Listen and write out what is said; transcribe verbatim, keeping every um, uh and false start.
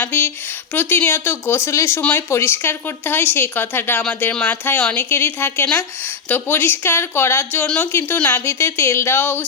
নাভি প্রতিনিয়ত গোসলের সময় পরিষ্কার করতে হয়, সেই কথাটা আমাদের মাথায় অনেকেরই থাকে না। তো পরিষ্কার করার জন্য কিন্তু নাভিতে তেল দেওয়া।